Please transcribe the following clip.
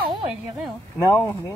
Não, ele já ganhou. Não,